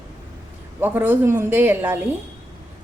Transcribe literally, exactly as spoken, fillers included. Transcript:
ఒకరోజు ముందే వెళ్ళాలి.